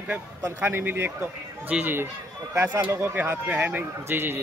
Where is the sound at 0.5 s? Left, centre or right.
Right.